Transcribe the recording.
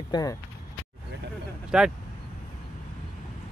देखते हैं। स्टार्ट।